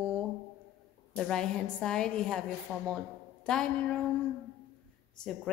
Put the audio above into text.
The right hand side, you have your formal dining room. It's a great.